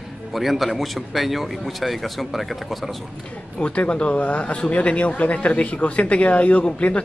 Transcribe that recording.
Poniéndole mucho empeño y mucha dedicación para que estas cosas resulten. Usted cuando asumió tenía un plan estratégico, ¿siente que ha ido cumpliendo?